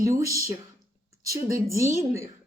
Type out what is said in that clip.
Цілющих, чудодійних.